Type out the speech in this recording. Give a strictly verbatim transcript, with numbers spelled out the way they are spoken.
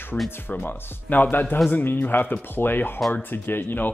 Treats from us. Now, that doesn't mean you have to play hard to get, you know.